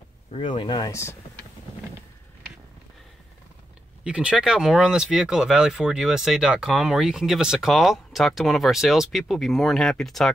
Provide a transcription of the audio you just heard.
Really nice. You can check out more on this vehicle at valleyfordusa.com, or you can give us a call, talk to one of our salespeople. We'll be more than happy to talk